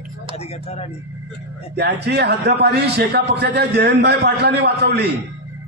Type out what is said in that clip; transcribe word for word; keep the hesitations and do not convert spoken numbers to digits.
त्याची हद्दपारी शेका पक्षाच्या जयंतभाई पाटलांनी वाचवली.